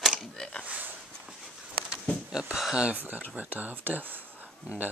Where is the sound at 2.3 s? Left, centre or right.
Centre.